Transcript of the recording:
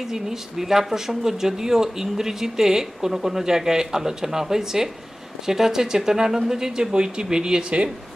জিনিস লীলা প্রসঙ্গ যদিও ইংরেজিতে কোনো কোনো জায়গায় আলোচনা হয়েছে, সেটা হচ্ছে চেতনানন্দজির যে বইটি বেরিয়েছে।